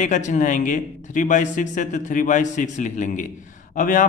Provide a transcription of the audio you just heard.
का चिन्ह लगाएंगे, 3/6 है तो 3/6 लिख लेंगे। अब यहाँ।